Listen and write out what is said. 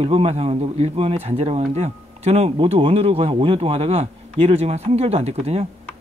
1번만 사용하는데 1번의 잔재라고 하는데요. 저는 모드 1으로 거의 한 5년 동안 하다가 얘를 지금 한 3개월도 안 됐거든요.